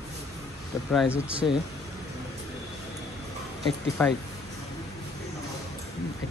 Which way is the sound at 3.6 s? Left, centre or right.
Centre.